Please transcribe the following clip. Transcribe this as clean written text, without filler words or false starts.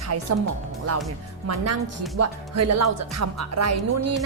ช้สมองของเราเนี่ยมานั่งคิดว่าเฮ้ยแล้วเราจะทำอะไรนู่นนี่